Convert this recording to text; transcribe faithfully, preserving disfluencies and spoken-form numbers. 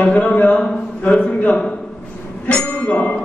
자, 그러면 결승전 태훈과.